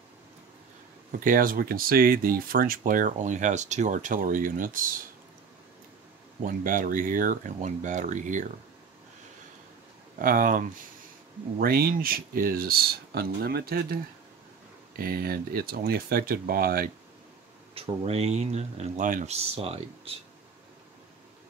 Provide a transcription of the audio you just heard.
Okay, as we can see, the French player only has two artillery units, one battery here and one battery here. Range is unlimited, and it's only affected by terrain and line of sight.